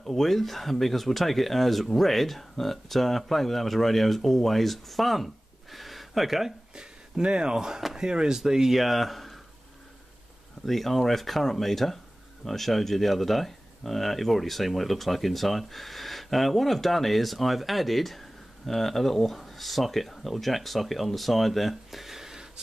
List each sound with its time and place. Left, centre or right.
0.0 s speech: centre
6.7 s speech: right; by 9.4 s centre
10.6 s speech: centre